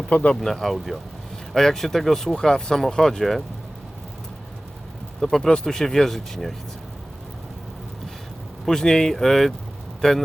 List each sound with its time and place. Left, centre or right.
0.1 s speech: left
0.3 s speech: centre
5.2 s speech: centre
8.6 s speech: centre